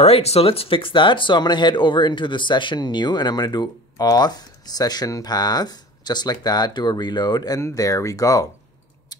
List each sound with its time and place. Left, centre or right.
0.7 s speech: left
7.6 s speech: left